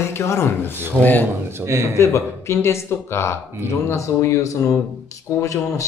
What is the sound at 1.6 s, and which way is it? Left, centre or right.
Speech, right.